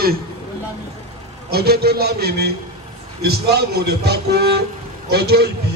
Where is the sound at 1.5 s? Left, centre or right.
Right.